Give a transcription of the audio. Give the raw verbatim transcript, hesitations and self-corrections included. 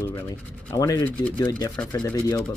Really. I wanted to do, do it different for the video, but